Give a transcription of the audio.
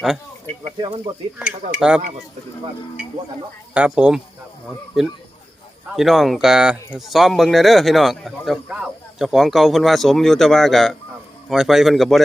ฮะ บัดเทื่อมันบ่ติดเขาก็ ครับ ตัวกันเนาะ ครับผมเอาพี่น้องก็ซ้อมเบิ่งได้เด้อพี่น้อง เจ้าของเก่าเพิ่นว่าสมอยู่แต่ว่าก็หอยไฟเพิ่นก็บ่ได้